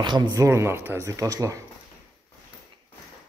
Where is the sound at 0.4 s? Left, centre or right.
Right.